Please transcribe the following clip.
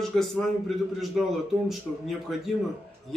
Госвами предупреждал о том, что необходимо.